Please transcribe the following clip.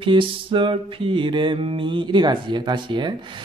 피, 솔, 피, 레, 미 이래 가지. 다시.